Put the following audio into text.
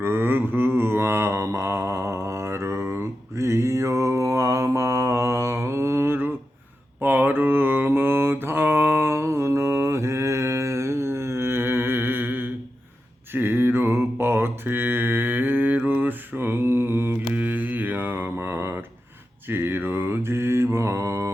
প্রভু আমার প্রিয় আমার পরম ধন হে, চিরপথের সঙ্গী আমার চিরজীবন।